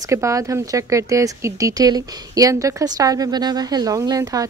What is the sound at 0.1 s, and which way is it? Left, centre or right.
Speech, centre.